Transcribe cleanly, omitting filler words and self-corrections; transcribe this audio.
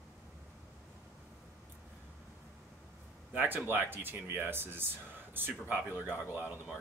The Acton Black DTNVS is a super popular goggle out on the market.